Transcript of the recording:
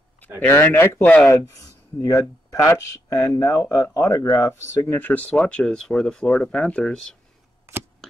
Aaron Ekblad, you got patch and now an autograph signature swatches for the Florida Panthers.